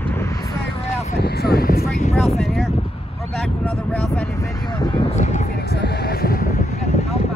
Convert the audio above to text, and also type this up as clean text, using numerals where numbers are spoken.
It's Frank Railfan here. We're back with another railfanning video on the Union City Phoenix Subdivision. We got an outbound.